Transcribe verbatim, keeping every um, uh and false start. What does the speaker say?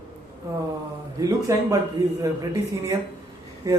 Uh, he looks young, but he's uh, pretty senior. He